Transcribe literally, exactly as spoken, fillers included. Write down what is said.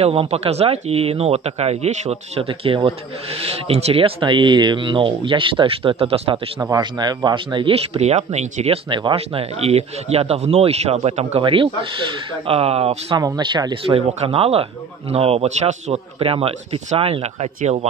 Вам показать, и, ну, вот такая вещь, вот все-таки вот интересно, и, ну, я считаю, что это достаточно важная, важная вещь, приятная, интересная, важная, и я давно еще об этом говорил, а, в самом начале своего канала, но вот сейчас вот прямо специально хотел вам.